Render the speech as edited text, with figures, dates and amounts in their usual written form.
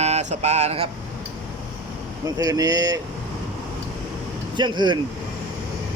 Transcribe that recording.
สปานะครับ เมื่อคืนนี้ เที่ยงคืน